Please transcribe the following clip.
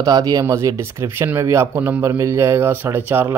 बता दिया, मज़ीद डिस्क्रिप्शन में भी आपको नंबर मिल जाएगा। 4.5 लाख।